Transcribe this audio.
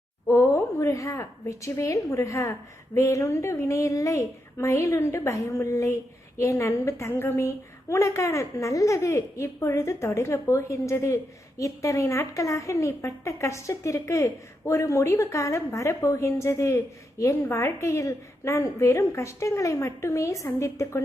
ஓ முருகா, வெற்றிவேல் முருகா, வேலுண்டு வினையில்லை, மயிலுண்டு பயமில்லை. என் அன்பு தங்கமே, உனக்கான நல்லது இப்பொழுது தொடங்க போகின்றது. இத்தனை நாட்களாக நீ பட்ட கஷ்டத்திற்கு ஒரு முடிவு காலம் வரப்போகின்றது. என் வாழ்க்கையில் நான் வெறும் கஷ்டங்களை மட்டுமே சந்தித்து கொண்டு